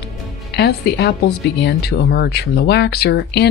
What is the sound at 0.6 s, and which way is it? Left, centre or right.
Speech, left.